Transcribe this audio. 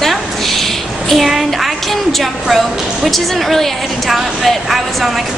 Them. And I can jump rope, which isn't really a hidden talent, but I was on like a